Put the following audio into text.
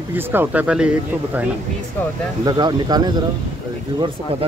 Piece का होता है, पहले एक तो बताएं ना। 3 पीस का होता है। लगा निकालें ज़रा, व्यूअर्स को पता।